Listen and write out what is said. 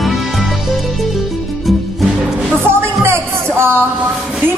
Performing next are the